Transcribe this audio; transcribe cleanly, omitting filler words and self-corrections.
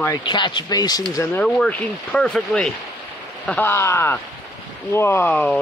My catch basins, and they're working perfectly. Haha! Whoa,